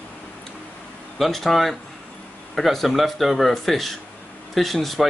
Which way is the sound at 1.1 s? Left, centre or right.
Centre.